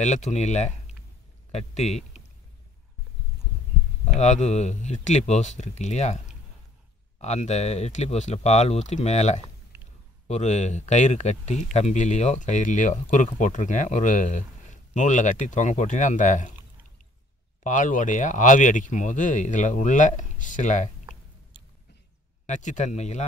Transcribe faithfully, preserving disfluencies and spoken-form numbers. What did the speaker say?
வெள்ளை துணியில் கட்டி, அதாவது இட்லி போஸ் இருக்கு இல்லையா, அந்த இட்லி போஸில் பால் ஊற்றி மேலே ஒரு கயிறு கட்டி கம்பிலேயோ கயிறுலையோ குறுக்கு போட்டுருங்க. ஒரு நூலில் கட்டி தொங்க போட்டிங்கன்னா அந்த பால் உடைய ஆவி அடிக்கும் போது இதில் உள்ள சில நச்சுத்தன்மைகள்லாம்.